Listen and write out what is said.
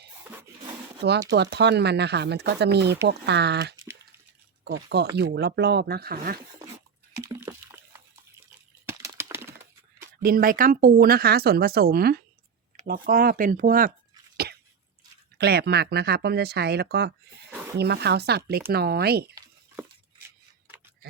ตัวท่อนมันนะคะ มันก็จะมีพวกตา เกาะอยู่รอบๆนะคะ ดินใบก้ามปูนะคะ ส่วนผสม แล้วก็เป็นพวก แกลบหมักนะคะป้อมจะใช้แล้วก็ มีมะพร้าวสับเล็กน้อย